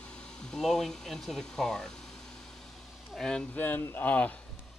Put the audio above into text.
Blowing into the card. And then